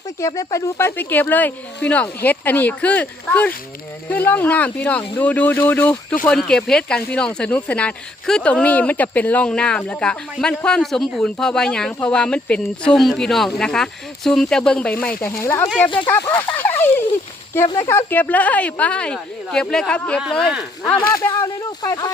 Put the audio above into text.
ไปเก็บเลยไปดูไปไปเก็บเลย พี่น้องเฮ็ดอันนี้คือร่องน้ำพี่น้องดูดูดูดูทุกคนเก็บเฮ็ดกันพี่น้องสนุกสนาน คือตรงนี้มันจะเป็นร่องน้ำแล้วก็มันความสมบูรณ์เพราะว่าหยังเพราะว่ามันเป็นซุ่มพี่น้องนะคะซุ่มแต่เบิ่งใบไม้จะแห้งแล้วเอาเก็บเลยครับ เก็บเลยครับ เก็บเลยไปเก็บเลยครับ เก็บเลยเอามาไปเอาเลยลูกไปไป